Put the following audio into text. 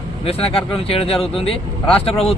నిరసన కార్యక్రమం చేయడం జరుగుతుంది. రాష్ట్ర ప్రభుత్వం.